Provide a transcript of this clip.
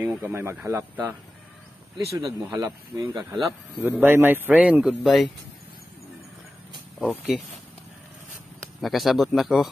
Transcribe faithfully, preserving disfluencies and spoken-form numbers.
Ingon ka may maghalap ta. Lisod nagmohalap, moingon kag halap. Goodbye, my friend, goodbye. Okay. Nakasabot na ko.